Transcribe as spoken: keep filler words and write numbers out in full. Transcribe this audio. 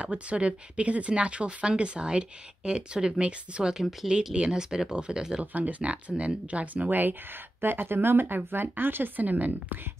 Would sort of, because it's a natural fungicide, it sort of makes the soil completely inhospitable for those little fungus gnats and then drives them away. But at the moment I've run out of cinnamon.